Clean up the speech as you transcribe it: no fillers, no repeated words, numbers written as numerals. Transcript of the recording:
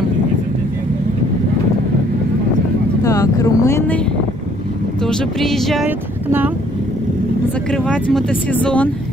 Так, румыны тоже приезжают к нам закрывать мотосезон.